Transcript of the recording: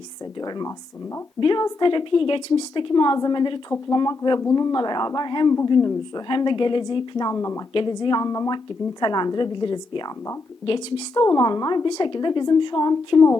Hissediyorum aslında. Biraz terapiyi geçmişteki malzemeleri toplamak ve bununla beraber hem bugünümüzü hem de geleceği planlamak, geleceği anlamak gibi nitelendirebiliriz bir yandan. Geçmişte olanlar bir şekilde bizim şu an kim